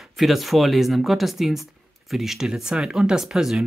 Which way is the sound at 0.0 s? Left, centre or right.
Centre.